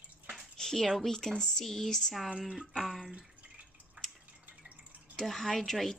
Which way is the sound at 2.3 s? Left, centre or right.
Centre.